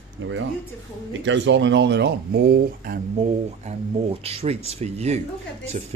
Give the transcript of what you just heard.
There we are. Beautiful. It goes on and on and on. More and more and more treats for you. Look at this. To